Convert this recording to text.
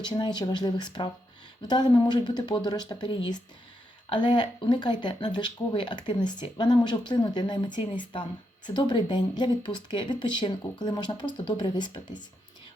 Починаючи важливих справ. Вдалими можуть бути подорож та переїзд, але уникайте надлишкової активності, вона може вплинути на емоційний стан. Це добрий день для відпустки, відпочинку, коли можна просто добре виспатись.